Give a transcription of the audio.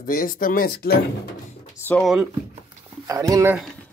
De esta mezcla son arena.